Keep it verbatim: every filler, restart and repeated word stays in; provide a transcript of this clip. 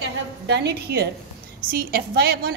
I have done it here. See, F Y upon.